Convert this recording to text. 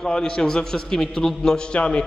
się ze wszystkimi trudnościami.